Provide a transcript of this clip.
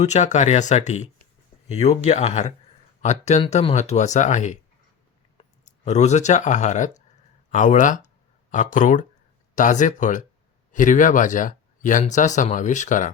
मेंदूच्या कार्यासाठी योग्य आहार अत्यंत महत्त्वाचा आहे. रोजच्या आहारात आवळा, अक्रोड, ताजे फळ, हिरव्या भाज्या यांचा समावेश करा.